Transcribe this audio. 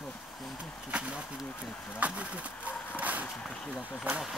5, 6 metai jau tai atsirado čia. Čia kažkiek gal tos žalos.